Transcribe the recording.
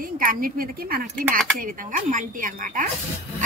ఇంకా అన్నిటి మీదకి మనకి మ్యాచ్ అయ్యే విధంగా మల్టీ అనమాట.